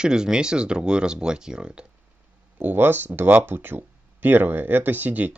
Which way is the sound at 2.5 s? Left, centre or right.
Right.